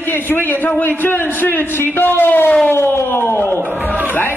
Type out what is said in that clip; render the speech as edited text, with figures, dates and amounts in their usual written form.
界巡回演唱会正式启动，来。